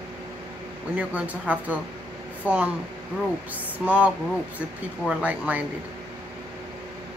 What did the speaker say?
When you're going to have to form groups, small groups with people who are like-minded.